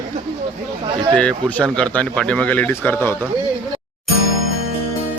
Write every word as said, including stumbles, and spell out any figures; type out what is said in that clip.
इथे पुरुषांकरता आणि पाठीमागे लेडीज करता होता.